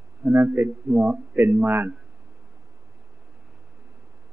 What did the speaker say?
เพราะนั้นเป็นมาร